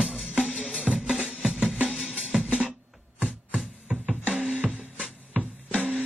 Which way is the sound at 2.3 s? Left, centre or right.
Right.